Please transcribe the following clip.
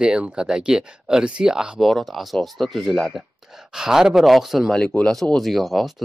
DNKdagi irsiy axborot asosida tuziladi. Har bir oqsil molekulasi o'ziga xos.